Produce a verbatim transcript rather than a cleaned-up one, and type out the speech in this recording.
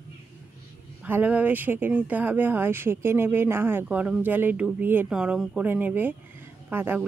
ভালোভাবে সেঁকে নিতে হবে, হয় সেঁকে নেবে, না হয় গরম জলে ডুবিয়ে নরম করে নেবে পাতাগুলো।